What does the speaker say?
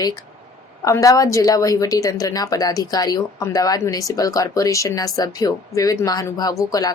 અમદાવાદ જિલ્લા વહીવટીતંત્રના પદાધિકારીઓ, અમદાવાદ મ્યુનિસિપલ કોર્પોરેશનના સભ્યો, વિવિધ મહાનુભાવો, કલા.